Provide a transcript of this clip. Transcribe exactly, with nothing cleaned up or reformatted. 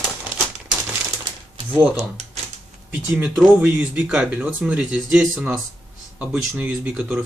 Вот он. Пятиметровый U S B кабель. Вот смотрите, здесь у нас обычный U S B, который